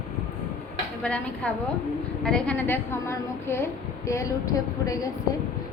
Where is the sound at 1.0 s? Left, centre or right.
Centre.